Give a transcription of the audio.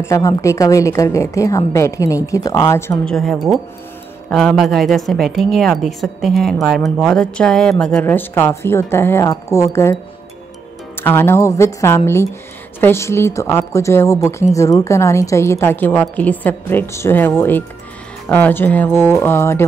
मतलब हम take away लेकर गए थे, हम बैठे नहीं थे। तो आज हम जो है वो बाकायदा से बैठेंगे। आप देख सकते हैं एनवायरनमेंट बहुत अच्छा है, मगर रश काफ़ी होता है। आपको अगर आना हो with family specially तो आपको जो है वो बुकिंग ज़रूर करानी चाहिए, ताकि वो आपके लिए सेपरेट जो है वो एक जो है वो।